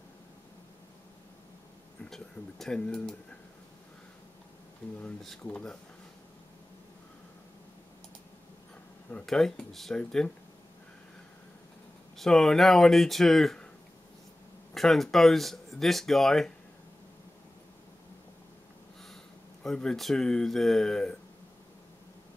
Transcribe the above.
Number 10, isn't it? I'm going to underscore that. Okay, it's saved in. So now I need to transpose this guy over to the